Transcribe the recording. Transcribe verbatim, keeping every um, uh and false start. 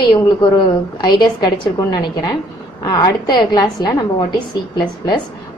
உங்களுக்கு ஒரு ஐடியாஸ் கிடைச்சிருக்கும்னு நினைக்கிறேன். அடுத்த கிளாஸில் நம்ம what is C plus plus.